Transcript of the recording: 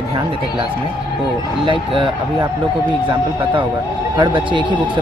ध्यान देते हैं क्लास में, वो लाइक अभी आप लोग को भी एग्जाम्पल पता होगा, हर बच्चे एक ही बुक से।